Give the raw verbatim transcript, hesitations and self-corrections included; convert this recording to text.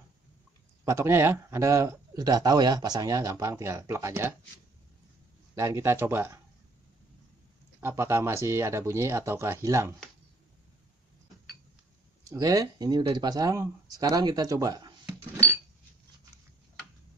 Batoknya ya, Anda sudah tahu ya pasangnya gampang, tinggal plak aja. Dan kita coba apakah masih ada bunyi ataukah hilang. Oke, ini udah dipasang. Sekarang kita coba.